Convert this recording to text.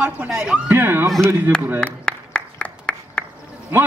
Konare. Bien, applaudissez pour elle. Moi,